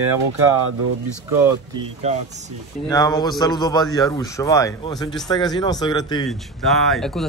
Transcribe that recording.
Avocado, biscotti, cazzi. Andiamo con salutopatia, Ruscio, vai. Oh, se non ci stai casino, sto gratta e vinci. Dai. E cosa?